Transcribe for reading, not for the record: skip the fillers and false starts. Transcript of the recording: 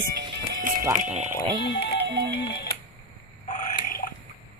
It's blocking the way.